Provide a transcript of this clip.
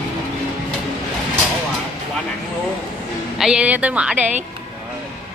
Quá nặng luôn. À, vậy tôi mở đi.